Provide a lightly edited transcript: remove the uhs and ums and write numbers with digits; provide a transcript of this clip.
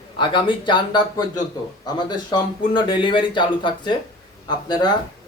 আগামী চাঁদ রাত পর্যন্ত আমাদের সম্পূর্ণ ডেলিভারি চালু থাকছে। আপনারা।